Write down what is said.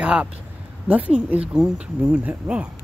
Cops. Nothing is going to ruin that rock.